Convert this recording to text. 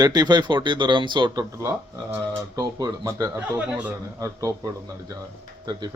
35-40 dirhams തൊട്ടിട്ടുള്ള ടോപ്പുകൾ, മറ്റേ ആ ടോപ്പും കൂടെയാണ്. ആ ടോപ്പുകളൊന്ന് അടിച്ചാൽ 35.